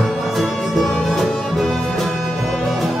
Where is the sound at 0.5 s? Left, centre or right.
Centre.